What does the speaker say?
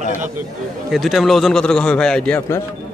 এই দুইটা মিলে ওজন কতটুকু হবে ভাই, আইডিয়া আপনার?